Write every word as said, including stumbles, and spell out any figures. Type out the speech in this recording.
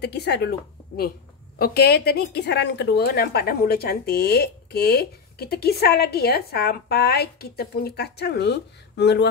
Kita kisar dulu ni. Okey, tadi kisaran kedua nampak dah mula cantik. Okey, kita kisar lagi ya sampai kita punya kacang ni mengeluarkan.